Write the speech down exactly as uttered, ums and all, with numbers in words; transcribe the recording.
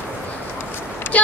今